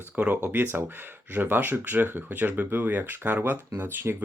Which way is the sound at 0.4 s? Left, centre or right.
Right.